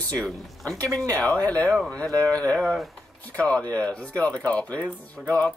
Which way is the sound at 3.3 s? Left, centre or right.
Left.